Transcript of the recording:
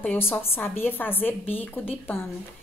Eu só sabia fazer bico de pano.